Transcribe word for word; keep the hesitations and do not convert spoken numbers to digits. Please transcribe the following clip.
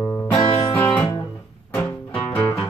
(no speech)